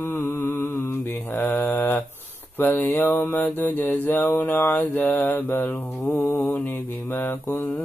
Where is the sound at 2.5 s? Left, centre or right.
Left.